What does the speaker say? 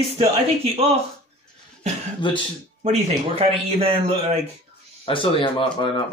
Still, I think you. Well, what do you think? We're kind of even. Like, I still think I'm up by not.